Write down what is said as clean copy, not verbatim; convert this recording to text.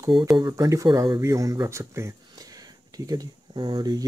को 24 आवर भी ऑन रख सकते हैं, ठीक है जी। और ये।